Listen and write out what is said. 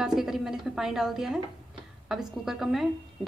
गिलास के करीब मैंने इसमें पानी डाल दिया है। अब इस कुकर का मैं